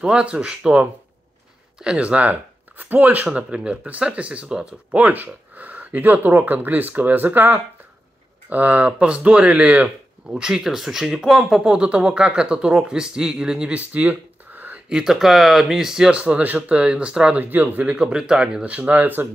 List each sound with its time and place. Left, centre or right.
0.0 s speech: centre
10.3 s speech: centre
13.7 s a sound: right
14.9 s speech: centre
16.1 s speech: right
17.4 s speech: right
17.9 s speech: centre; by 19.2 s right